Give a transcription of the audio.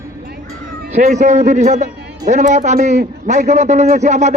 সেই চৌধুরী, ধন্যবাদ। আমি মাইক্রোফোন তুলে দিয়েছি আমাদের।